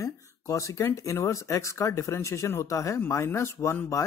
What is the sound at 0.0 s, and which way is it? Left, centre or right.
Speech, left.